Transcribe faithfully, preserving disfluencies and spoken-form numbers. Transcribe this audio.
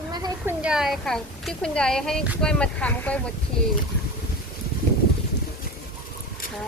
มาให้คุณยายค่ะ ที่คุณยายให้กล้วยมาทำกล้วยบดชี